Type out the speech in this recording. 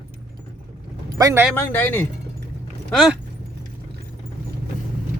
ไปไหนมาไหนนี่ ฮะ